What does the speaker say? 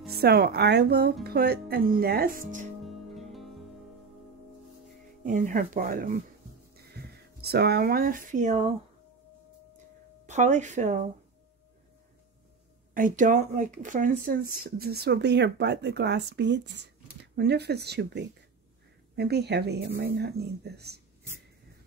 So I will put a nest in her bottom. So I want to feel polyfill. I don't like, for instance, this will be her butt, the glass beads. I wonder if it's too big. Might be heavy. I might not need this.